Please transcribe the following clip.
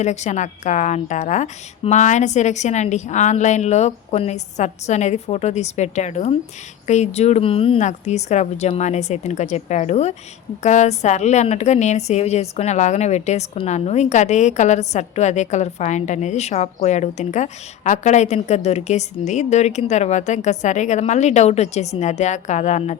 Selection అక్క అంటారా? మా ఆయన సెలెక్షన్ అండి. ఆన్లైన్లో కొన్ని షర్ట్స్ అనేది ఫోటో తీసి పెట్టాడు. ఇంకా ఇది చూడు నాకు తీసుకురా బుజ్జమ్మ అనేసి అయితే ఇంకా చెప్పాడు. ఇంకా సర్లే అన్నట్టుగా నేను సేవ్ చేసుకొని అలాగనే పెట్టేసుకున్నాను. ఇంకా అదే కలర్ షర్టు అదే కలర్ ప్యాంట్ అనేది షాప్కి పోయి అడిగితే ఇంకా అక్కడ అయితే ఇంకా దొరికేసింది. దొరికిన తర్వాత ఇంకా సరే కదా, మళ్ళీ డౌట్ వచ్చేసింది అదే కాదా అన్నట్టు.